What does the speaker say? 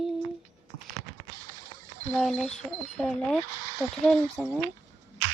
Böyle şöyle götürelim seni.